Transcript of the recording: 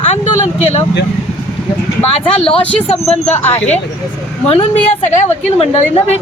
आंदोलन केलं. माझा लॉशी संबंध आहे म्हणून मी या सगळ्या वकील मंडळींना भेट.